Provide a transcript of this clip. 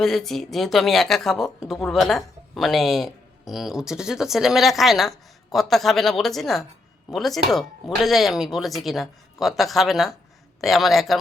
ভেজেছি, যেহেতু আমি একা খাবো দুপুরবেলা, মানে উচ্ছে টুচ্ছে তো ছেলেমেয়েরা খায় না, কর্তা খাবে না বলেছি না, বলেছি তো, ভুলে যাই আমি বলেছি কি না, কর্তা খাবে না, তাই আমার একার।